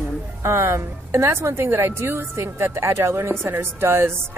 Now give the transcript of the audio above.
And that's one thing that I do think that the Agile Learning Centers does.